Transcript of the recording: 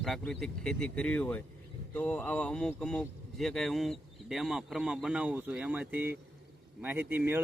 પ્રાકૃતિક ખેતી કરવી હોય તો આવા અમુક અમુક જે કાંઈ હું ડેમા ફર્મા બનાવું છું એમાંથી માહિતી મેળવી.